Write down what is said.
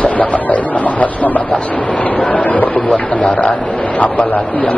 Jakarta ini memang harus membatasi pertumbuhan kendaraan, apalagi yang